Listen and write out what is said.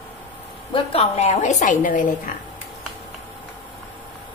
เมื่อกรองแล้วให้ใส่เนยเลยค่ะ